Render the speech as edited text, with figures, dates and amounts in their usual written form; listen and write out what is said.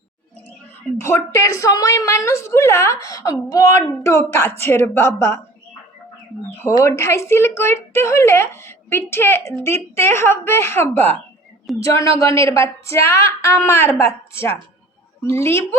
ভোটের সময় মানুষগুলা বড্ড কাছের বাবা, ভোট হাসিল করতে হলে পিঠে দিতে হবে হাবা। জনগণের বাচ্চা আমার বাচ্চা, লিব।